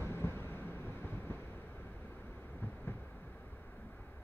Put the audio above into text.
(no speech)